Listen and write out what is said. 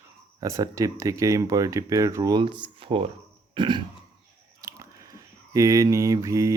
Assertive থেকে ইম্পারেটিভের rules 4। NEV।